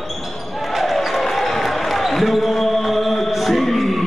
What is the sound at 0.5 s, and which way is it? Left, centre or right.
Basketball bounce, centre.